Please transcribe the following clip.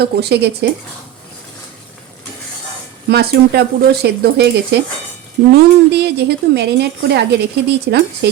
কষে গেছে, মাশরুমটা পুরো সেদ্ধ হয়ে গেছে। নুন দিয়ে যেহেতু ম্যারিনেট করে আগে রেখে দিয়েছিলাম, সেই